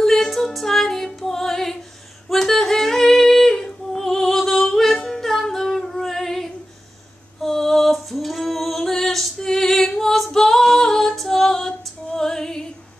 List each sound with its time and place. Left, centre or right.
0.0 s female singing: centre
2.3 s yodeling: centre
7.4 s female singing: centre